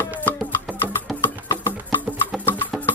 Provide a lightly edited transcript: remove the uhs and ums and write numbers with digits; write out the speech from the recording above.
(no speech)